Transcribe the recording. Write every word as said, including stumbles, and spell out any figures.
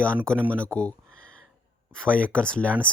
ఆనుకొని మనకు five acres land.